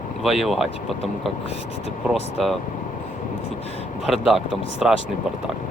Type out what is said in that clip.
Воевать, потому как это просто бардак, там страшный бардак.